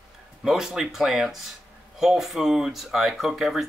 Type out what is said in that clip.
Mostly plants, whole foods. I cook everything.